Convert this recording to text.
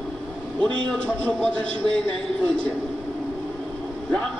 উনিও 685 পেয়ে নাইন্থ হয়েছেন। রাম।